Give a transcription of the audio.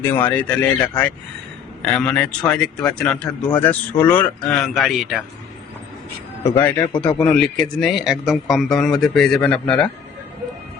মারি তাহলে দেখায়, মানে 6 দেখতে পাচ্ছেন, অর্থাৎ 2016-র গাড়ি এটা। তো গাড়িটার কোথাও কোনো লিকেজ নেই, একদম কম দামের মধ্যে পেয়ে যাবেন আপনারা।